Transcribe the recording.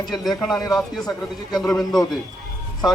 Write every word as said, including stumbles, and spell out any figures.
त्यांचे लेखन आणि राजकीय सक्रियतेचे केंद्रबिंदू होते.